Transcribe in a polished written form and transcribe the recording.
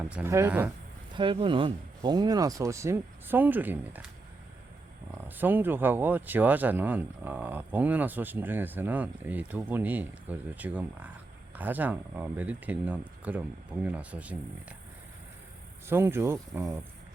감사합니다. 8번은 복륜화 소심 송죽입니다. 송죽하고 지화자는 복륜화 소심 중에서는 이 두 분이 그래도 지금 가장 메리트 있는 그런 복륜화 소심입니다. 송죽.